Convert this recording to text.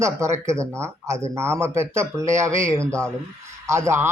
பிறக்குதுன்னா அது நாம் பெற்ற பிள்ளையாகவே இருந்தாலும் அது.